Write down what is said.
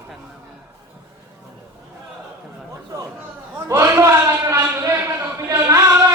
15,000 টাকা। জোরে একটা তকবীর দেও, নারায়ে।